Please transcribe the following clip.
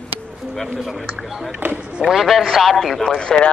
Muy versátil, pues era.